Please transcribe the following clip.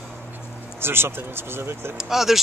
Is there something in specific that? There's